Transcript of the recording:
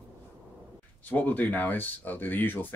So what we'll do now is I'll do the usual thing.